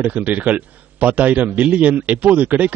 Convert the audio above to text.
10,000 billion எப்போது கிடைக்கும்?